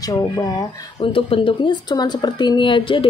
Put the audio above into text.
Coba untuk bentuknya cuman seperti ini aja.